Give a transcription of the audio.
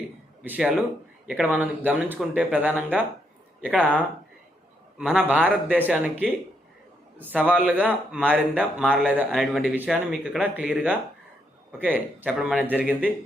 విషయాలు ఇక్కడ మనం గమనించుకుంటే ప్రధానంగా ఇక్కడ మన భారతదేశానికి సవాళ్ళుగా మారిందా మారలేదా అనేటువంటి విషయాన్ని మీకు ఇక్కడ క్లియర్గా ఓకే చెప్పడం అనేది జరిగింది.